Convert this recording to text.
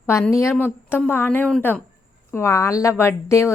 1 year మొత్తం బాగానే ఉంటాం. వాళ్ళ బర్త్డే.